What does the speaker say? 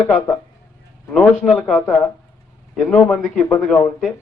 ఖాతా, నోషనల్ ఖాతా ఎన్నో మందికి ఇబ్బందిగా ఉంటే.